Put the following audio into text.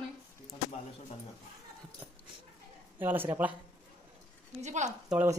ବାଲେଶ୍ୱର ଡାଲି ଭାତ। ଏ ବାଲେଶ୍ୱରିଆ ପଳା। ନିଜେ ପଳା। ତଳେ ବସି।